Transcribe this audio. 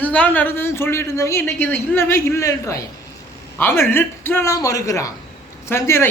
இதுதான் நடந்ததுன்னு சொல்லிட்டு இருந்தவங்க இன்னைக்கு இது இல்லவே இல்லைன்றாங்க. அவன் லிட்ரலாக மறுக்கிறான். சஞ்சய்.